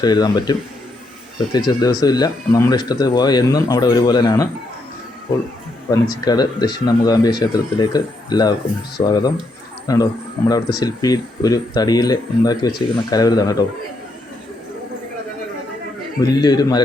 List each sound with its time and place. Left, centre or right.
0.0 s speech: centre
1.5 s speech: centre
5.9 s a man's voice: centre
16.2 s speech: centre